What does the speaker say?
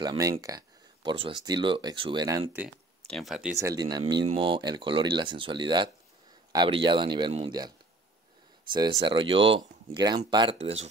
Flamenca, por su estilo exuberante, que enfatiza el dinamismo, el color y la sensualidad, ha brillado a nivel mundial. Se desarrolló gran parte de su